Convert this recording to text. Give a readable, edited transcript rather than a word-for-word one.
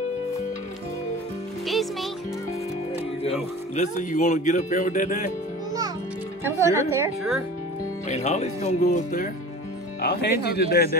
Excuse me. There you go. Listen, you want to get up here with Dad? No. I'm going up there. Sure? And Holly's going to go up there. I'll hand you to Dad.